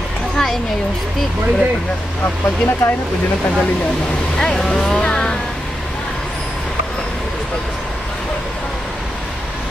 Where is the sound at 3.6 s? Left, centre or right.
Centre.